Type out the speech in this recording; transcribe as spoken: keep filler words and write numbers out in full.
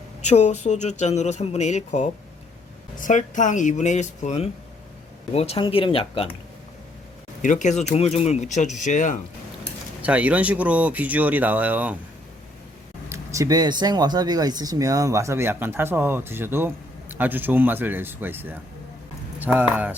초 소주잔으로 삼분의 일 컵, 설탕 이분의 일 스푼, 그리고 참기름 약간. 이렇게 해서 조물조물 묻혀 주셔야, 자, 이런 식으로 비주얼이 나와요. 집에 생 와사비가 있으시면 와사비 약간 타서 드셔도 아주 좋은 맛을 낼 수가 있어요. 자.